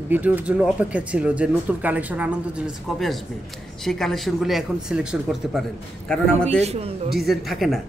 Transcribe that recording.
ভিডিওর জন্য অপেক্ষা ছিল যে নতুন কালেকশন আনন্দ জুয়েলার্স কবে আসবে, সেই কালেকশনগুলো এখন সিলেকশন করতে পারেন, কারণ আমাদের ডিজাইন থাকে না।